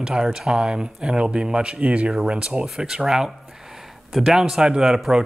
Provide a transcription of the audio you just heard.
Entire time, and it'll be much easier to rinse all the fixer out. The downside to that approach